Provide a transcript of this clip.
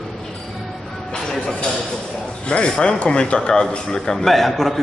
Dai, fai un commento a caldo sulle candeline. Beh, ancora più.